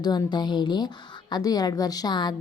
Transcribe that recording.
ಅಂತ ಹೇಳಿ. ಅದು 2 ವರ್ಷ.